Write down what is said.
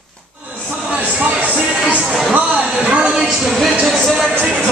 Sunfest Fight Series live at the Myrtle Beach Convention Center. Tickets.